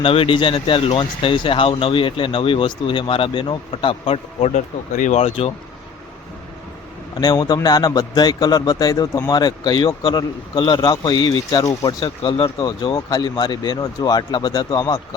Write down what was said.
નવી ડિઝાઇન અત્યારે લોન્ચ થઈ છે, હાવ નવી એટલે નવી વસ્તુ છે મારા બહેનો. ફટાફટ ઓર્ડર તો કરી વાળજો. અને હું તમને આના બધાય કલર બતાવી દઉં. તમારે કયો કલર રાખો એ વિચારવું પડશે. કલર તો જુઓ ખાલી મારી બહેનો, જો આટલા બધા તો આમાં.